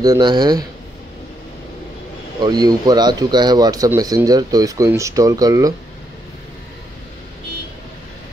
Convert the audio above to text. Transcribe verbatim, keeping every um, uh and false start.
देना है और ये ऊपर आ चुका है व्हाट्सएप मैसेंजर, तो इसको इंस्टॉल कर लो।